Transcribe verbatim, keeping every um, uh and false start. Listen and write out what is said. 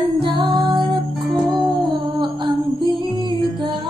Hanap ko ang bida.